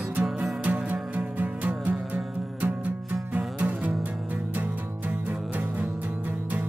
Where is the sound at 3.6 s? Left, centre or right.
Right.